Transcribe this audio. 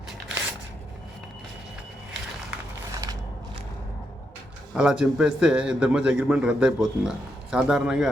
అలా చింపేస్తే ఇద్దరి మధ్య అగ్రిమెంట్ రద్దు అయిపోతుంది. సాధారణంగా.